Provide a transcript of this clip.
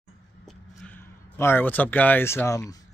All right, what's up, guys?